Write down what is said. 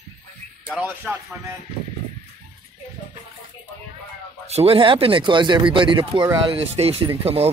Got all the shots, my man. So what happened that caused everybody to pour out of the station and come over?